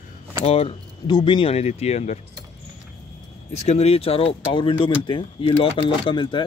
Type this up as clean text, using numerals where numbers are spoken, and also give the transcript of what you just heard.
और धूप भी नहीं आने देती है अंदर। इसके अंदर ये चारों पावर विंडो मिलते हैं, ये लॉक अनलॉक का मिलता है।